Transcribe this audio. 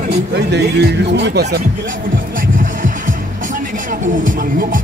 Là, il est trouvé pas ça.